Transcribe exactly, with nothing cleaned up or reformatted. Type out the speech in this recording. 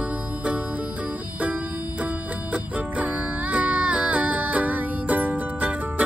Kind.